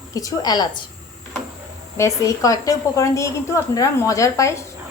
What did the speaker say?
কিছু এলাচ। ব্যাস, এই কয়েকটা উপকরণ দিয়ে কিন্তু আপনারা মজার পায়েস।